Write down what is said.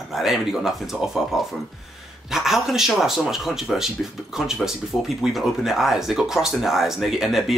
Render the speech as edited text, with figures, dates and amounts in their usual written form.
Man, they ain't really got nothing to offer apart from... How can a show have so much controversy before people even open their eyes? They got crust in their eyes and they're